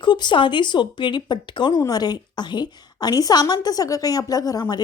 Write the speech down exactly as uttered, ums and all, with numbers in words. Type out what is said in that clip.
खूप साधी, सोपी आणि पटकन होणारे आहे आणि सामान तर सगळं काही आपल्या घरामध्ये.